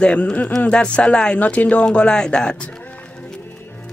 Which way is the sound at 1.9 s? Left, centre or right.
Centre.